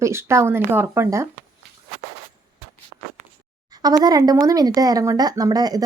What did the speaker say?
ഇഷ്ടമാവുമെന്ന് എനിക്ക് ഉറപ്പുണ്ട്. അപ്പോൾ അത് 2-3 മിനിറ്റ് നേരം കൊണ്ട് നമ്മുടെ ഇത്.